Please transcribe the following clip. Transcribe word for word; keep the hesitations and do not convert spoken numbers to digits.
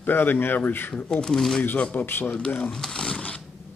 Batting average for opening these up upside down.